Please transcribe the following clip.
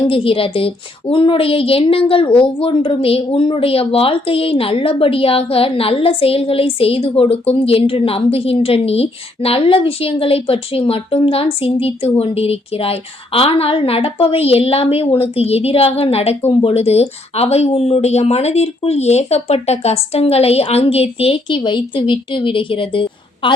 தொடங்குகிறது. உன்னுடைய எண்ணங்கள் ஒவ்வொன்றுமே உன்னுடைய வாழ்க்கையை நல்லபடியாக நல்ல செயல்களை செய்து கொடுக்கும் என்று நம்புகின்ற நீ நல்ல விஷயங்களை பற்றி மட்டும்தான் சிந்தித்து கொண்டிருக்கிறாய். ஆனால் நடப்பவை எல்லாமே உனக்கு எதிராக நடக்கும் பொழுது அவை உன்னுடைய மனதிற்குள் ஏகப்பட்ட கஷ்டங்களை அங்கே தேக்கி வைத்து விட்டு விடுகிறது.